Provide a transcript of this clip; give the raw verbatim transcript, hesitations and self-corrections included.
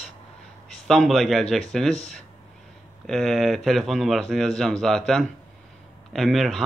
İstanbul'a geleceksiniz. E, telefon numarasını yazacağım zaten. Emirhan.